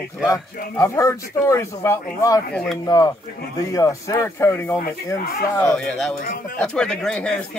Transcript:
I've heard stories about the rifle and the Cerakoting on the inside. Oh yeah, that's where the gray hairs came.